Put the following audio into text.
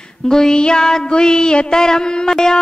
गुह्याद् गुह्यतरं मया।